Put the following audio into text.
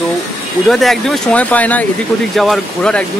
তো উদয়দা একদমই সময় পায় না এদিক ওদিক যাওয়ার, ঘোরার একদমই।